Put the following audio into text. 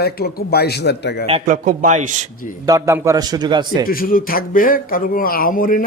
1,22,000 টাকা। 1,22,000। জি। দরদাম করার সুযোগ আছে? একটু সুযোগ থাকবে, কারণ কোনো আমরি।